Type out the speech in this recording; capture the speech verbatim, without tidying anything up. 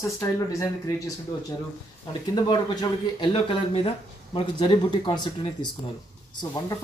స్టైల్లో design create చేసుకుంటూ వచ్చారు. అండ్ కింద బార్డర్కి వచ్చినప్పటికి ఎల్లో కలర్ మీద మనకు జరీ బుట్టి కాన్సెప్ట్ అనేది తీసుకున్నారు. So wonderful.